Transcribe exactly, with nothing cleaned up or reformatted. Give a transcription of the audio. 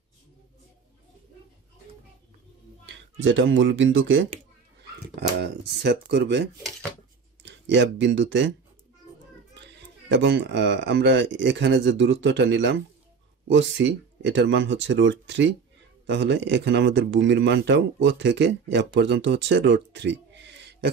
যেটা মূল বিন্দুকে ছেদ করবে এফ বিন্দুতে। এবং আমরা এখানে যে দূরত্বটা নিলাম ও সি, এটার মান হচ্ছে রুট থ্রি, তাহলে এখানে আমাদের ভূমির মানটাও ও থেকে এফ পর্যন্ত হচ্ছে রুট থ্রি।